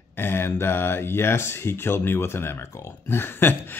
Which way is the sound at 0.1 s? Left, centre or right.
Left.